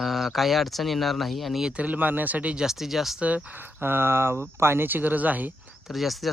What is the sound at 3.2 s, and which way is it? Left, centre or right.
Speech, right.